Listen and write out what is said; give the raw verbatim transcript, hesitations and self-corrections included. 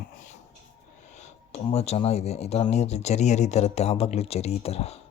ತುಂಬ ಚೆನ್ನಾಗಿದೆ. ಈ ಥರ ನೀರು ಝರಿ ಹರಿತಾ ಇರುತ್ತೆ ಯಾವಾಗಲೂ ಝರಿ ಈ ಥರ.